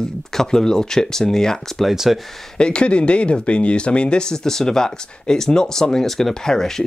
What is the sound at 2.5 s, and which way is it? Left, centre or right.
Speech, left.